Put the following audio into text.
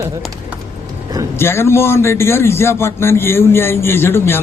జగన్మోహన్ రెడ్డి గారు విశాఖపట్నానికి ఏమి న్యాయం చేశాడు మీ.